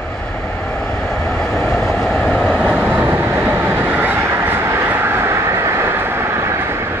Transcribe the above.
(no speech)